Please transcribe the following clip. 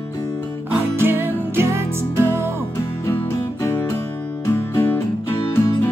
I can get no.